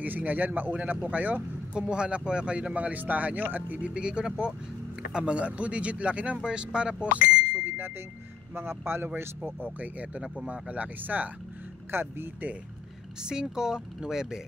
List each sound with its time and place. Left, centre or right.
0.0 s speech: right
1.8 s speech: right
3.8 s speech: right
6.4 s speech: centre
7.6 s vehicle: right
8.5 s a man's voice: right
9.6 s speech: right
11.9 s a man's voice: right
13.2 s speech: centre